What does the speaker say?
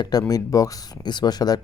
একটা meat box special.